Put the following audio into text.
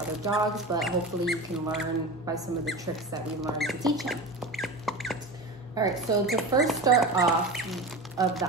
other dogs, but hopefully you can learn by some of the tricks that we learned to teach him. All right, so to first start off of the